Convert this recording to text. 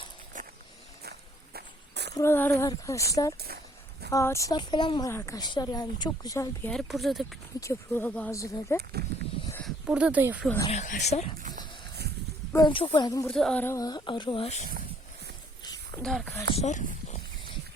Buralarda arkadaşlar ağaçlar falan var arkadaşlar. Yani çok güzel bir yer. Burada da piknik yapıyorlar bazıları. Burada da yapıyorlar arkadaşlar. Ben çok beğendim. Burada arı var. Burada arkadaşlar.